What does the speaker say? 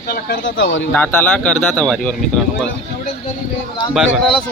त्याला करतात वारी. दाताला करदाता वारीवर मित्रांनो, बघा. तेवढेच गरीब आहे, लहान लेकराला.